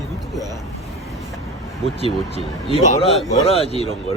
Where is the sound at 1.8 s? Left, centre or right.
Centre.